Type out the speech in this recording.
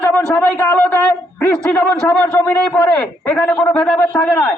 যেমন সবাইকে আলো দেয়, বৃষ্টি যেমন সবার জমিনেই পড়ে, এখানে কোনো ভেদাভেদ থাকে না।